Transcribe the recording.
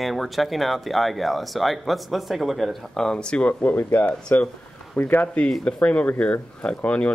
And we're checking out the iGala. So let's take a look at it, see what we've got. So we've got the frame over here. Hi, Quan, you want